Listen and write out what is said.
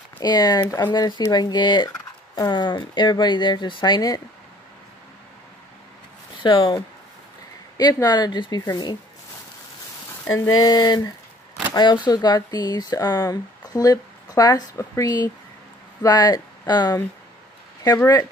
And I'm going to see if I can get everybody there to sign it. So, if not, it'll just be for me. And then I also got these clasp free flat hair barrettes.